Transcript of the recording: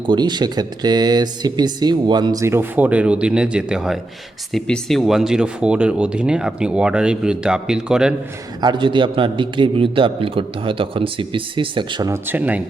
করি, সেক্ষেত্রে সিপিসি 104-এর অধীনে যেতে হয়। সিপিসি 104-এর অধীনে আপনি অর্ডারের বিরুদ্ধে আপিল করেন। আর যদি আপনার ডিক্রির বিরুদ্ধে আপিল করতে হয়, তখন সিপিসি সেকশন হচ্ছে 9।